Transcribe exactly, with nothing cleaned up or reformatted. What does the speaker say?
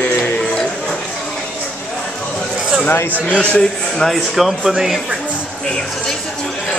Nice music, nice company.